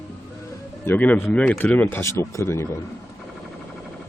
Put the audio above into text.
여기는 분명히 들으면 다시 놓거든, 이건.